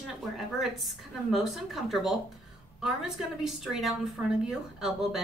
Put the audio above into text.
Wherever it's kind of most uncomfortable. Arm is going to be straight out in front of you, elbow bent.